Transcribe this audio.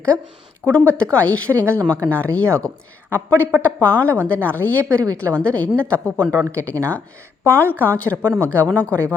குடும்பத்துக்கு ஐஸ்வர்யங்கள் நமக்கு நிறைய ஆகும். அப்படிப்பட்ட பாலை வந்து நிறைய பேர் வீட்டில் வந்து என்ன தப்பு பண்ணுறோன்னு கேட்டிங்கன்னா, பால் காய்ச்சறப்போ நம்ம கவனம் குறைவாக.